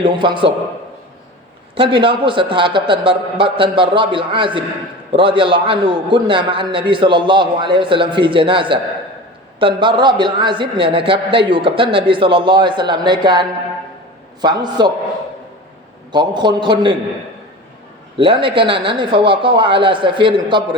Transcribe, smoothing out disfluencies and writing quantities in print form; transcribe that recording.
หลุมฝังศพ ท่านพี่น้องผู้ศรัทธากับท่านบารอบิลอาซิบรอฎิยัลลอฮุอันฮุكنا مع النبي صلى الله عليه وسلم في جنازة ท่านบารอบิลอาซิบเนี่ยนะครับได้อยู่กับท่านนบีศ็อลลัลลอฮุอะลัยฮิวะซัลลัมในการ ฝังศพ ของคนคนหนึ่ง แล้วในขณะนั้นفوقع على شفير القبر.